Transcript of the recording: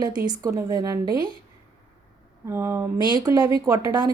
తీసుకున్నదేనండి. మేకులు అవి కొట్టడానికి.